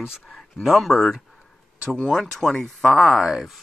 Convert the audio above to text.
Numbered to 125.